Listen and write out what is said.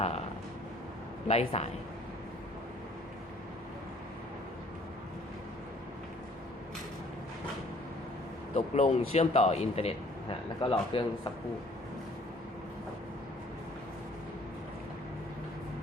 ไร้สาย ตกลงเชื่อมต่ออินเทอร์เน็ตฮะแล้วก็รอเครื่องสักครู่